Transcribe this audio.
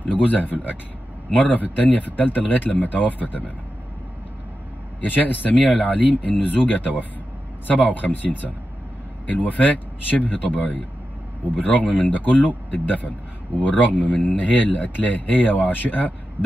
لجوزها في الأكل، مرة في التانية في التالتة، لغاية لما توفى تماما. يشاء السميع العليم إن الزوج يتوفى 57 سنة، الوفاة شبه طبيعية، وبالرغم من ده كله اتدفن، وبالرغم من إن هي اللي قتلاه هي وعشقها.